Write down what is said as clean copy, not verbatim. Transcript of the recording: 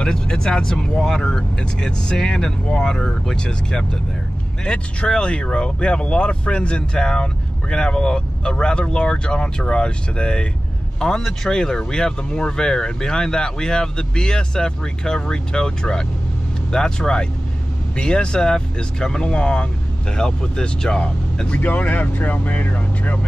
But it's had some water. It's sand and water, which has kept it there. It's Trail Hero. We have a lot of friends in town. We're gonna have a rather large entourage today. On the trailer, we have the Morrvair, and behind that, we have the BSF Recovery Tow Truck. That's right. BSF is coming along to help with this job. And we don't have Trail Mater on Trail.